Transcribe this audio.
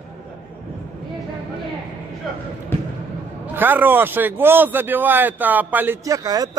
Хороший гол забивает Политех, а это